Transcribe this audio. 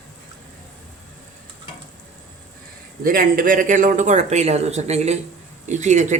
ഇത് രണ്ട് പേരൊക്കെ ഉള്ളതുകൊണ്ട് കുഴപ്പമില്ല. എന്ന് വെച്ചിട്ടുണ്ടെങ്കിൽ ഈ ചീനച്ചട്ടി.